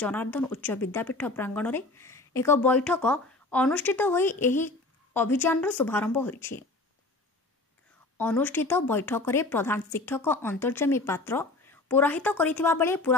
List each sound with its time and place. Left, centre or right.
0.0 s a woman's voice: centre
8.2 s a woman's voice: centre